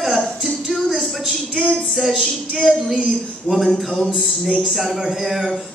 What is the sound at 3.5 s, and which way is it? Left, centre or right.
Speech, centre.